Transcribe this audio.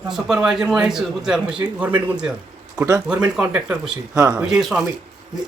Supervisor म्हणून आहे गुत्तेदारपाशी, government गुत्तेदार. कुठं? गव्हर्नमेंट कॉन्ट्रॅक्टरपाशी. हां, हां. विजय स्वामी.